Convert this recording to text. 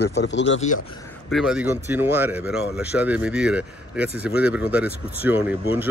Per fare fotografia. Prima di continuare però lasciatemi dire, ragazzi, se volete prenotare escursioni, buongiorno.